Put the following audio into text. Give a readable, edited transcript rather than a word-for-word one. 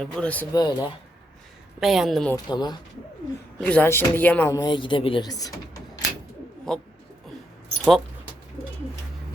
Burası böyle. Beğendim ortamı. Güzel, şimdi yem almaya gidebiliriz. Hop. Hop.